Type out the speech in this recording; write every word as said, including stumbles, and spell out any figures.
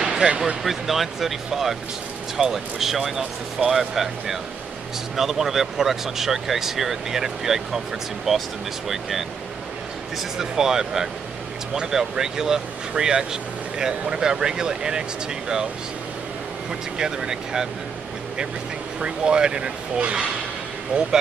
Okay, we're at booth nine thirty-five, it's Tulloch. We're showing off the FirePak now. This is another one of our products on showcase here at the N F P A conference in Boston this weekend. This is the FirePak. It's one of our regular pre uh, one of our regular N X T valves put together in a cabinet with everything pre-wired in it for you. All back.